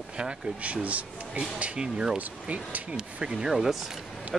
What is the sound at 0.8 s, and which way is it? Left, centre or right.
Speech, right.